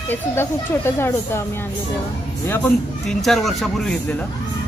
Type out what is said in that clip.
हे सुद्धा खूप छोटं झाड होतं आम्ही आणलं तेव्हा. हे आपण 3-4 वर्षापूर्वी घेतलेलं.